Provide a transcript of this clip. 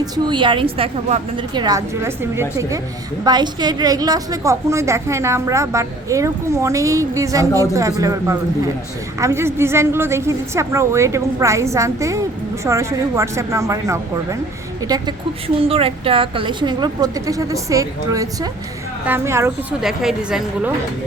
কিছু ইয়ারিংস দেখাবো আপনাদেরকে রাজ জুয়েলার্স লিমিটেড থেকে। 22 ক্যারেটের। এগুলো আসলে কখনোই দেখায় না আমরা, বাট এরকম অনেক ডিজাইন কিন্তু অ্যাভেলেবেল পাবেন। হ্যাঁ, আমি জাস্ট ডিজাইনগুলো দেখিয়ে দিচ্ছি, আপনারা ওয়েট এবং প্রাইস জানতে সরাসরি হোয়াটসঅ্যাপ নাম্বারে নক করবেন। এটা একটা খুব সুন্দর একটা কালেকশন, এগুলো প্রত্যেকটার সাথে সেট রয়েছে। তা আমি আরও কিছু দেখাই ডিজাইনগুলো।